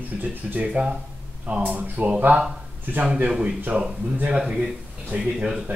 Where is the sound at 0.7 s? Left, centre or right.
Right.